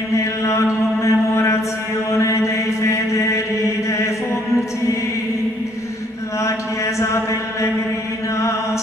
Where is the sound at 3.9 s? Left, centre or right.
Left.